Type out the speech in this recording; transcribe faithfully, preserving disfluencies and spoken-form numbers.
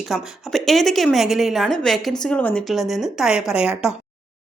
അപ്പോൾ ഏതൊക്കെ മേഖലയിലാണ് വേക്കൻസികൾ വന്നിട്ടുള്ളതെന്ന് താഴെ പറയാം കേട്ടോ.